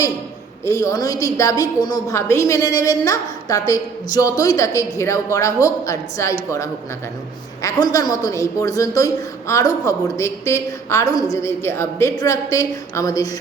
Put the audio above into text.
এই অনৈতিক দাবি কোনোভাবেই মেনে নেবেন না, তাতে যতই তাকে ঘেরাও করা হোক আর যাই করা হোক না কেন। এখনকার মতন এই পর্যন্তই। আরও খবর দেখতে, আরও নিজেদেরকে আপডেট রাখতে আমাদের।